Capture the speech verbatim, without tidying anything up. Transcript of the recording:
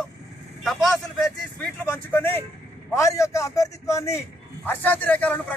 టపాసులు పేర్చి స్వీట్లు పంచుకొని వారి యొక్క అభ్యర్థిత్వాన్ని హర్షాతిరేకాలను.